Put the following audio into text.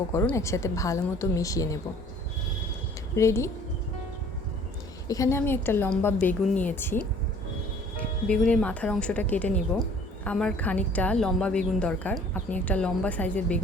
উপকরণ একসাথে ভালো মতো মিশিয়ে নেব। রেডি। এখানে আমি একটা লম্বা বেগুন নিয়েছি। বেগুনের মাথার অংশটা কেটে নিব। আমার খানিকটা লম্বা বেগুন দরকার, আপনি একটা লম্বা সাইজের বেগুন।